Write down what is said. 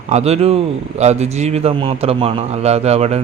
അതൊരു അതിജീവിതം മാത്രമാണ്, അല്ലാതെ അവിടെ.